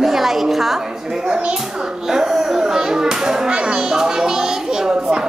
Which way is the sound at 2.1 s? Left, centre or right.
Centre.